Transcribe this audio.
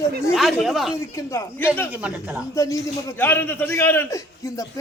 யாரு எவன்? இருக்கின்றான். இந்த நீதிமன்றத்தில். இந்த நீதிமன்றத்தில். யார் இந்த சதிகாரன்? இந்த.